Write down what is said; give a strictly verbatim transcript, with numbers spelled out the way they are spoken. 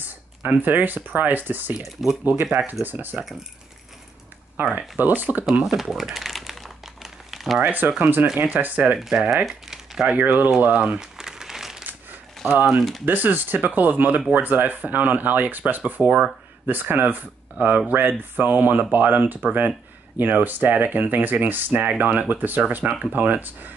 I'm very surprised to see it. We'll, we'll get back to this in a second. All right, but let's look at the motherboard. All right, so it comes in an anti-static bag. Got your little, um, um, this is typical of motherboards that I've found on AliExpress before. This kind of uh, red foam on the bottom to prevent, you know, static and things getting snagged on it with the surface mount components.